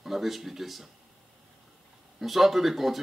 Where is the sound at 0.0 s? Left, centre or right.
Centre.